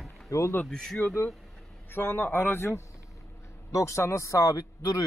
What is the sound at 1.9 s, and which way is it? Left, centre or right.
Speech, left.